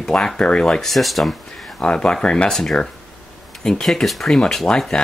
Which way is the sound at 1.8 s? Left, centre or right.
Centre.